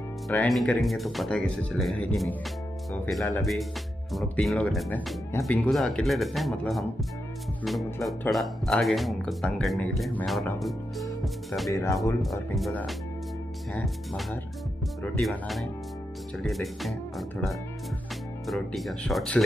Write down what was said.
Try नहीं करेंगे तो पता कैसे चलेगा, है कि नहीं। तो फिलहाल अभी हम लोग तीन लोग रहते हैं यहाँ, पिंकू दा अकेले रहते हैं, मतलब हम लोग मतलब थोड़ा आ गए हैं उनको तंग करने के लिए, मैं और राहुल। तो अभी राहुल और पिंकू दा हैं बाहर, रोटी बना रहे हैं, तो चलिए देखते हैं और थोड़ा रोटी का शॉर्ट्स ले।